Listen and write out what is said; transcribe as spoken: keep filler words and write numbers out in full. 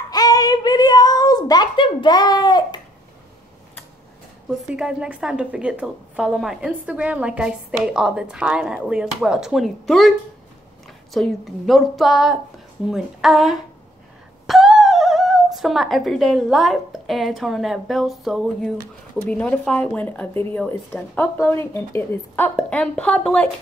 Hey, videos back to back. We'll see you guys next time. Don't forget to follow my Instagram, like I say all the time, at Leah's World twenty-three, so you can be notified when I post from my everyday life, and turn on that bell so you will be notified when a video is done uploading and it is up and public.